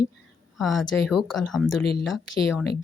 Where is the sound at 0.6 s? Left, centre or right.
Centre.